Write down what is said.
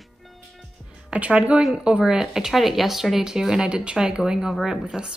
I tried going over it. I tried it yesterday too, and I did try going over it with a